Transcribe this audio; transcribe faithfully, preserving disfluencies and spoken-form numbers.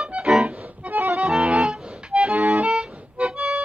(no speech)